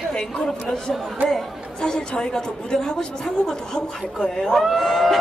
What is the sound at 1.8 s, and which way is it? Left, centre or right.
Speech, left.